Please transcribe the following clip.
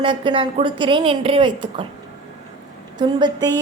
உனக்கு நான் கொடுக்கிறேன் என்று வைத்துக்கொள். துன்பத்தையே.